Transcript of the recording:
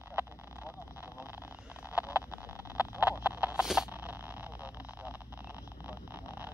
Ekonomske logike, logike, ideološke logike nije krivo da Rusija vrši invaziju na Ukrajinu.